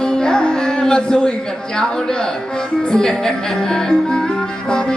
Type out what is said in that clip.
มาซุยกั๋นเจ๊าเน่อ